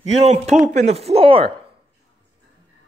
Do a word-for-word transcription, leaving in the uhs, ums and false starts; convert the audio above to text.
You don't poop in the floor.